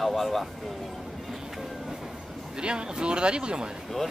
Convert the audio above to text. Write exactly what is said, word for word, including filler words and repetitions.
Awal waktu. Gitu. Jadi yang zuhur tadi bagaimana? Zuhur.